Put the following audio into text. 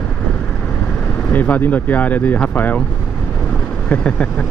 Invadindo aqui a área de Rafael.